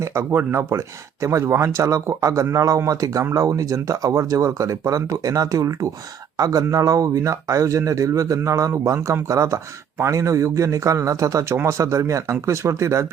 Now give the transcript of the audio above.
અગવડ ન પડે તેમજ વાહન ચાલકો આ ગરનાળાઓમાંથી ગામડાઓની જનતા અવરજવર કરે, પરંતુ એનાથી ઉલટું આ ગરનાળાઓ વિના આયોજને રેલવે ગરનાળાનું બાંધકામ કરાતા પાણીનો યોગ્ય નિકાલ ન થતાં ચોમાસા દરમિયાન અંકલેશ્વરથી રાજપીપળા.